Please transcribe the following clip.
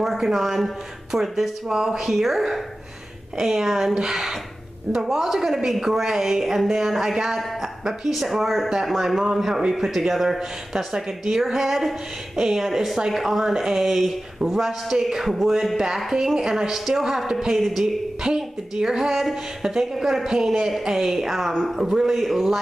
Working on for this wall here, and the walls are going to be gray, and then I got a piece of art that my mom helped me put together that's like a deer head, and it's like on a rustic wood backing, and I still have to paint the deer head. I think I'm going to paint it a really light.